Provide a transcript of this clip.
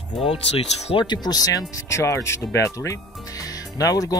Volts, so it's 40% charged, the battery. Now we're